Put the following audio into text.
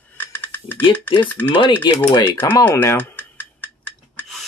Get this money giveaway. Come on now.